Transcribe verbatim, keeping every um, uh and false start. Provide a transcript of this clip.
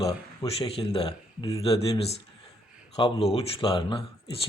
Bu şekilde düzlediğimiz kablo uçlarını.